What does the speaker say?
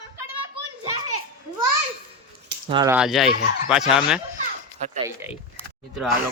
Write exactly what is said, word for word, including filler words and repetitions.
હાલો, આ જાય છે પાછા, અમે હતાઈ જાય. મિત્રો, આ.